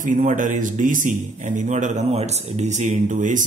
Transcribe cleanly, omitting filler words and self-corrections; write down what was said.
Inverter is DC and inverter converts DC into AC.